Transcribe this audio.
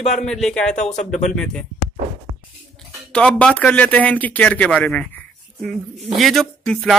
बार मैं लेके आया था वो सब डबल में थे। तो अब बात कर लेते हैं इनकी केयर के बारे में। ये जो फ्लावर।